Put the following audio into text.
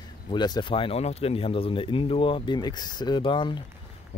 Wohl, da ist der Verein auch noch drin. Die haben da so eine Indoor-BMX-Bahn.